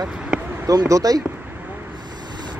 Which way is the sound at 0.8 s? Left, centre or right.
Right.